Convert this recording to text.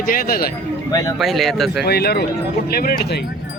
किती येतच आहे? पहिले येतच आहे. पहिला रो. कुठल्या ब्रेडचा आहे?